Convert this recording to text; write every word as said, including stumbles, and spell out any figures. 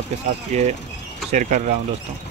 आपके साथ ये शेयर कर रहा हूँ दोस्तों।